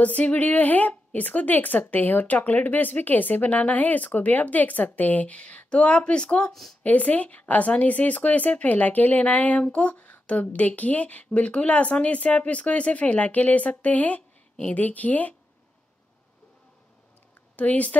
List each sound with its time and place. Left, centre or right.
0.0 s a woman's voice: left
6.5 s speech: centre
6.8 s a woman's voice: left
17.6 s a woman's voice: left